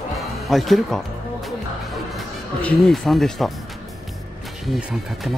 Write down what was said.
あ、いけるか。123でした。123買ってま